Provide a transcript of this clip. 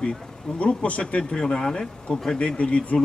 Un gruppo settentrionale, comprendente gli Zulu.